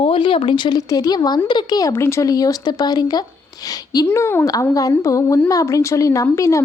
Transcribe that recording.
போலி அப்படின்னு சொல்லி தெரிய வந்திருக்கே அப்படின்னு சொல்லி யோசித்து பாருங்க. இன்னும் அவங்க அன்பு உண்மை அப்படின்னு சொல்லி நம்பி.